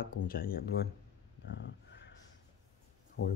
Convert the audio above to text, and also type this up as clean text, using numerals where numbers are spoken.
Cùng trải nghiệm luôn. Đó. Hồi.